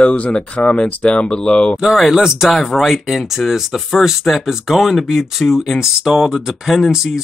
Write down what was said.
Those in the comments down below. All right, let's dive right into this. The first step is going to be to install the dependencies.